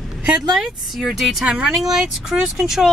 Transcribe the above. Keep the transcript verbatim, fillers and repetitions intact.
Headlights, your daytime running lights, cruise control.